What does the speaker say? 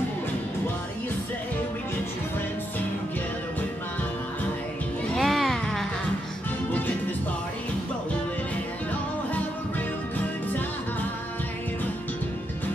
What do you say we get your friends together with mine? Yeah. We'll get this party rolling and all have a real good time.